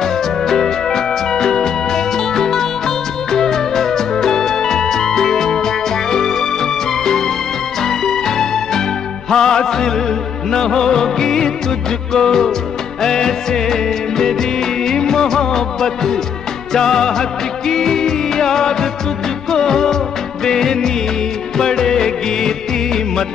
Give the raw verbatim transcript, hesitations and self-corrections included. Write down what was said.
हासिल न होगी तुझको ऐसे मेरी मोहब्बत, चाहत की आग तुझको देनी पड़ेगी कीमत।